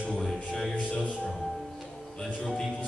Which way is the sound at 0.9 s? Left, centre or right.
Left.